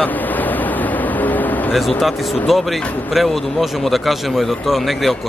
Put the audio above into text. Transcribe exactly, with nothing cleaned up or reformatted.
Rezultati su dobri, u prevodu možemo da kažemo da to negde oko